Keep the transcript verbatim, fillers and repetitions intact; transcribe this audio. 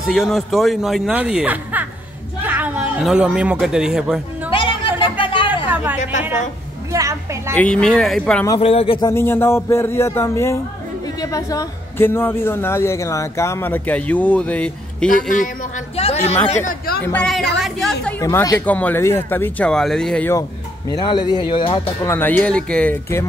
Si yo no estoy, no hay nadie. No es lo mismo que te dije, pues. No, pero en otras palabras. ¿Y qué pasó? Gran pelada. Y mire, y para más fregar que esta niña andaba perdida también. ¿Y qué pasó? Que no ha habido nadie en la cámara que ayude. Y, y, y, y más que, y más, para grabar yo soy y más que como le dije a esta bicha, va, le dije yo, mira, le dije yo, deja estar con la Nayeli, que, que es